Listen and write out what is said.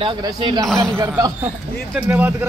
शेर रंग नहीं करता। धन्यवाद।